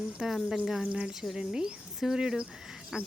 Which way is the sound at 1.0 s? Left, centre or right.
Centre.